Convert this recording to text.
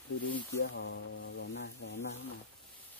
Tôi đi kia họ lò na mà.